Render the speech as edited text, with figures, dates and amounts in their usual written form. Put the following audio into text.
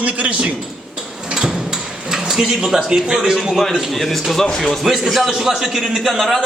Режиму. Скажіть, будь ласка, якого режиму ви прислужник? Я не сказав, що я вас Ви сказали, що вашого керівника нарада.